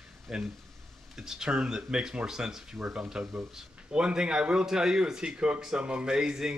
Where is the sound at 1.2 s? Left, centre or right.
Centre.